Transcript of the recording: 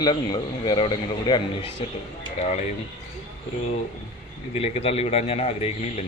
നിങ്ങൾ വേറെ എവിടെയെങ്കിലും കൂടി അന്വേഷിച്ചിട്ട് ഒരാളെയും ഒരു ഇതിലേക്ക് തള്ളിവിടാൻ ഞാൻ ആഗ്രഹിക്കുന്നില്ല.